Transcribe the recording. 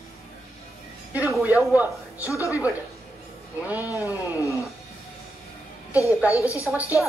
ඉරිඟු යව්වා යුද බිමට. के लिए प्राइवेसी समझती है।